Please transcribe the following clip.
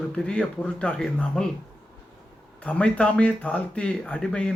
பெரிய பொருட்டாக எண்ணாமல் தம்மைத்தாமே தாழ்த்தி அடிமையின்.